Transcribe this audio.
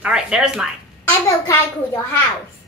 All right, there's mine. I built Kaiku your house.